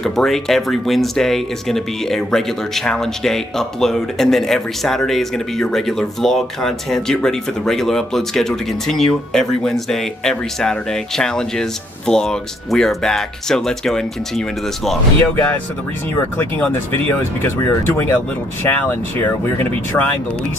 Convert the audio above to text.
A break. Every Wednesday is gonna be a regular challenge day upload, and then every Saturday is gonna be your regular vlog content. Get ready for the regular upload schedule to continue every Wednesday, every Saturday. Challenges, vlogs, we are back. So let's go ahead and continue into this vlog. Yo guys, so the reason you are clicking on this video is because we are doing a little challenge here. We are gonna be trying the least